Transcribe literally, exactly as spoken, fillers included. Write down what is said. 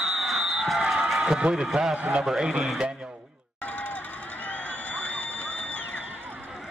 Completed pass to number eighty, Daniel Wheeler.